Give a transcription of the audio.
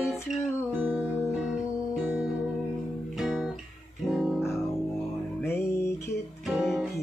Through. I wanna make it with you.